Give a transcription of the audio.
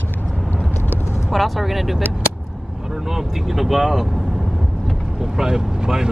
What else are we gonna do, babe? I don't know. I'm thinking about we'll probably buying.